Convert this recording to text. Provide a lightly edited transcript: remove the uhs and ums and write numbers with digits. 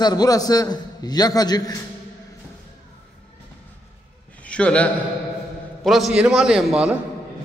Burası Yakacık. Şöyle. Burası Yeni Mahalle'ye mi bağlı?